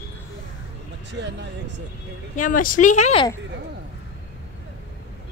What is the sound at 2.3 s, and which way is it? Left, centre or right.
Speech, left.